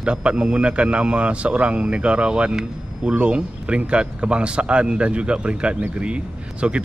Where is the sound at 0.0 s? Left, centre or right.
Right.